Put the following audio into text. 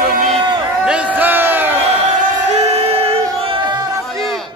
Les.